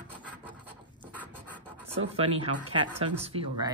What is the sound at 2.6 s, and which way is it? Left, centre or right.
Speech, centre.